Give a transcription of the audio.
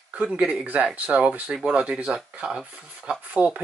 Couldn't get it exact, so obviously what I did is I cut four